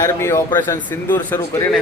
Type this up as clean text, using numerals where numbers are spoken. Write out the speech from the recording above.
Army operation સિંદૂર શરૂ કરીને.